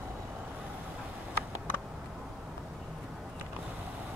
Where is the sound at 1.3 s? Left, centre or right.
Left.